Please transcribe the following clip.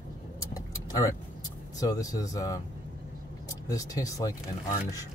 All right, so this tastes like an orange.